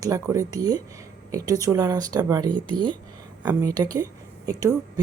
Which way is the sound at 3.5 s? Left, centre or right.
Centre.